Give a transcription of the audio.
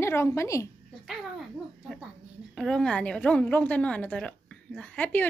रङ पनि? कहाँ रङ हान्नु? रङ त हान्ने होइन। रङ हान्यो, रङ त नहान्नु तर। ल, ह्याप्पी।